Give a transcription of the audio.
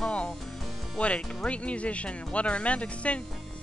Hall. What a great musician! What a romantic